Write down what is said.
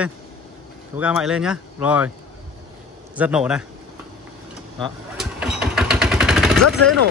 Thiếu ga mạnh lên nhá. Rồi. Giật nổ này. Đó. Rất dễ nổ.